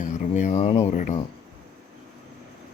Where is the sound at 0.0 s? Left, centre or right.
Left.